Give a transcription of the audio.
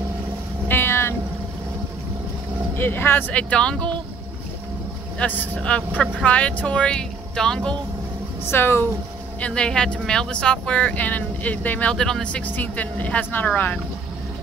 And it has a dongle, a proprietary dongle. So, and they had to mail the software, and they mailed it on the 16th, and it has not arrived.